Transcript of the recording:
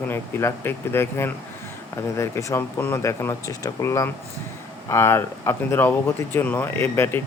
এই পিলারটা একটু দেখেন, আপনাদেরকে সম্পূর্ণ দেখানোর চেষ্টা করলাম। আর আপনাদের অবগতির জন্য এই ব্যাটারি।